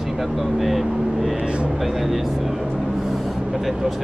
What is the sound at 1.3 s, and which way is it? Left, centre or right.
Speech, right.